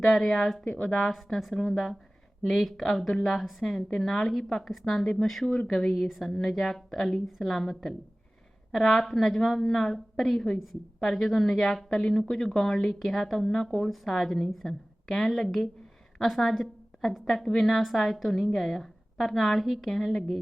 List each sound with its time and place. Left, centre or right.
0.0 s a woman's voice: centre
0.6 s a woman's voice: centre
1.1 s a woman's voice: centre
5.5 s a woman's voice: centre